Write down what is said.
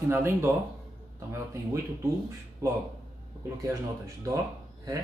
Afinada em Dó, então ela tem 8 tubos. Logo, eu coloquei as notas Dó, Ré.